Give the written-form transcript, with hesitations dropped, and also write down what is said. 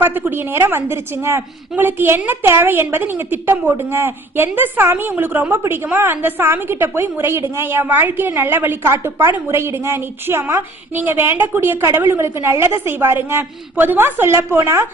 காப்பாற்றக்கூடிய நேரம் வந்துருச்சுங்க. உங்களுக்கு என்ன தேவை என்பதை நீங்க திட்டம் போடுங்க. எந்த சாமி உங்களுக்கு ரொம்ப பிடிக்குமோ அந்த சாமி கிட்ட போய் முறையிடுங்க. என் வாழ்க்கையில நல்ல வழி காட்டுப்பான்னு முறையிடுங்க. நிச்சயமா நீங்க வேண்டக்கூடிய கடவுள் உங்களுக்கு நல்லதை செய்வாருங்க. பொதுவா சொல்ல போனா